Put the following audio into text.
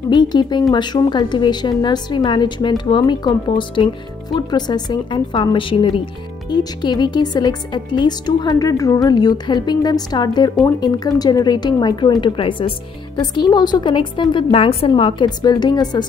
Beekeeping, mushroom cultivation, nursery management, vermicomposting, food processing, and farm machinery. Each KVK selects at least 200 rural youth, helping them start their own income-generating micro-enterprises. The scheme also connects them with banks and markets, building a